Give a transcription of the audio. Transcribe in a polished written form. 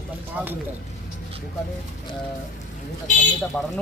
দোকানে সামনেটা বাড়ানো।